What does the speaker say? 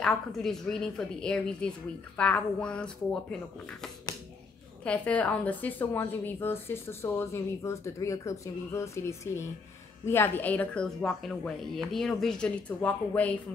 Outcome to this reading for the Aries this week. 5 of Wands, 4 of Pentacles. Okay, on the Six of Wands in reverse, Six of Swords in reverse, the Three of Cups in reverse, it is hitting. We have the Eight of Cups walking away. Yeah, the individual needs to walk away from